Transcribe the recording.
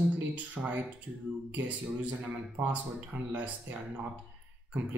Try to guess your username and password unless they are not completely.